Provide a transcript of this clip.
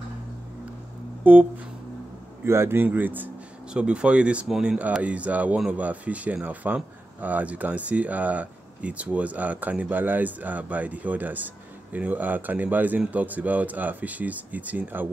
Hope you are doing great. So before you this morning is one of our fish here in our farm. As you can see, it was cannibalized by the others. You know, cannibalism talks about fishes eating.